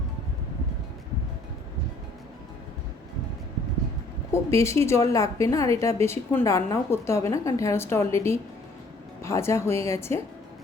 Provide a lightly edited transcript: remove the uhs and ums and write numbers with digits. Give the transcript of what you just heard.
খুব বেশি জল লাগবে না, আর এটা বেশিক্ষণ রান্নাও করতে হবে না, কারণ ঢ্যাঁড়সটা অলরেডি ভাজা হয়ে গেছে।